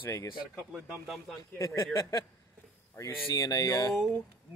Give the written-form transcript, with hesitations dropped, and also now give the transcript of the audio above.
Vegas. Got a couple of dum-dums on camera here. Are you seeing a... No.